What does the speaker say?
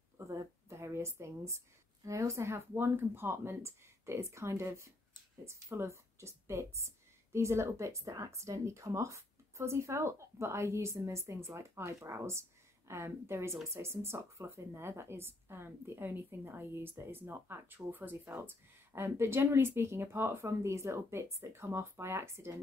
other various things. And I also have one compartment that is kind of, it's full of just bits. These are little bits that accidentally come off Fuzzyfelt, but I use them as things like eyebrows. There is also some sock fluff in there. That is the only thing that I use that is not actual fuzzy felt. But generally speaking, apart from these little bits that come off by accident,